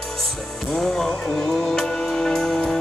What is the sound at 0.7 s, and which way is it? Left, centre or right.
Music, centre.